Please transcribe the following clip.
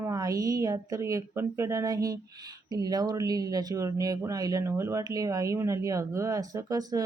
आई, यात तर एक पण पेढा नाही. लीला ओरडली. लीलाची ओरडणी ऐकून आईला नवल वाटले. आई म्हणाली, अगं, असं कसं?